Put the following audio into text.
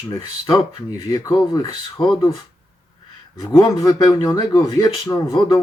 Stopni, wiekowych schodów, w głąb wypełnionego wieczną wodą.